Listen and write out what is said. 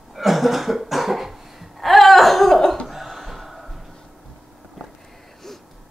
Oh.